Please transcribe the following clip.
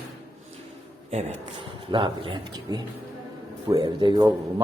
Evet, labirent gibi bu evde yol bulmak.